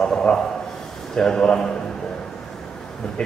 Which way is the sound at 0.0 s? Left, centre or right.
Centre.